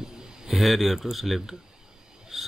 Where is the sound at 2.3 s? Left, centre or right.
Centre.